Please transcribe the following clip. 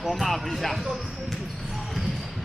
Warm up 一下。